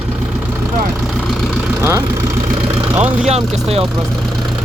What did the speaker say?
А? А он в ямке стоял просто.